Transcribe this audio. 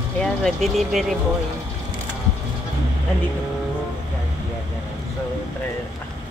Ayan, delivery boy. Nandito po sa Garcia, ganun. So, try.